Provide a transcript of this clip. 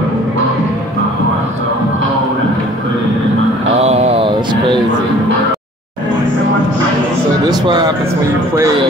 Oh, that's crazy. So this what happens when you play.